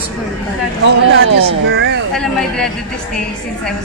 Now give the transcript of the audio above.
Oo, daddy's girl. Alam mo, I dreaded this day since I was